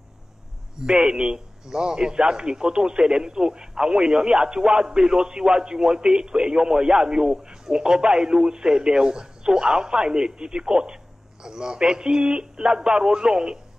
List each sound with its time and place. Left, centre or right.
0.7 s a man's voice: centre